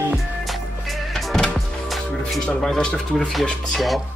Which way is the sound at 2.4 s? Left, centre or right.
Centre.